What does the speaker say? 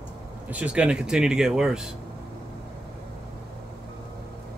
It's just going to continue to get worse.